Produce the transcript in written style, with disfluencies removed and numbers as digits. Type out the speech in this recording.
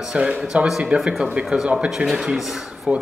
So it's obviously difficult because opportunities for